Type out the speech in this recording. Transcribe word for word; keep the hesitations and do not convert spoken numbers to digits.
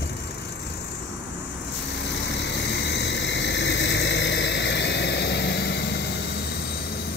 (no speech)